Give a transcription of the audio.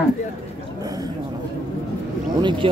12.